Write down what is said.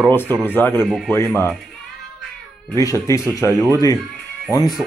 Prostor u Zagrebu koji ima više tisuća ljudi, oni su